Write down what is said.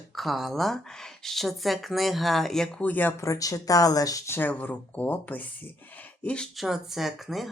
Чекала, що це книга, яку я прочитала ще в рукописі, і що це книга.